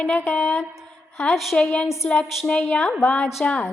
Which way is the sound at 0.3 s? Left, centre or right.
Left.